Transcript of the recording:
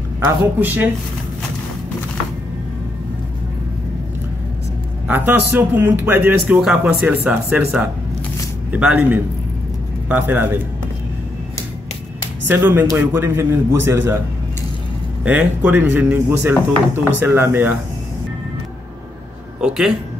Avan w kouche. Atansyon pou moun ki pral di m èske yo ka pran sèl sa, sèl sa. E pa li menm. Pa fè l avè l. Sendomeng mwen yo, kote m jwenn yon gwo sèl sa? Hein? Kote m jwenn yon gwo sèl towo sèl lamè a? Ok.